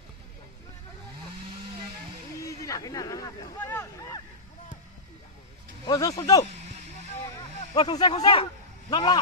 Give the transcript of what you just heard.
O, jo, jo. O, khausa, khausa. Namla.